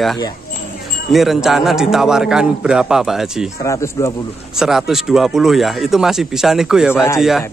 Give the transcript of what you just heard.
Ya. Iya. Ini rencana ditawarkan berapa Pak Haji? 120. 120 ya. Itu masih bisa nego ya Pak Haji ya.